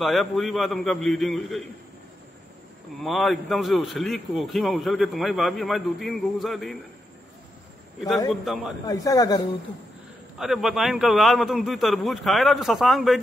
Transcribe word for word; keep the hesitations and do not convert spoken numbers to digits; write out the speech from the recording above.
आया पूरी बात, हमका ब्लीडिंग हुई गई। माँ एकदम से उछली, कोखी में उछल के तुम्हारी भाभी हमारे दो तीन घूसा दी इधर गुद्दा मारे। ऐसा क्या कर रहे हो तुम? अरे बताएं, कल रात में तुम दो तरबूज खाए रहा जो ससांग बैठ।